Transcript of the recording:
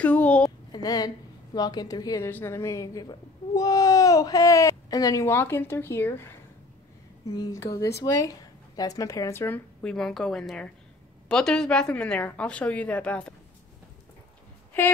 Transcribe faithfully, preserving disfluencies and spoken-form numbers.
Cool. And then you walk in through here, there's another mirror. You go, whoa, hey. And then you walk in through here, and you go this way. That's my parents' room. We won't go in there. But there's a bathroom in there. I'll show you that bathroom. Hey.